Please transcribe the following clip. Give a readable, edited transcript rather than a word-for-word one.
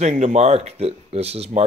To Mark. This is Mark.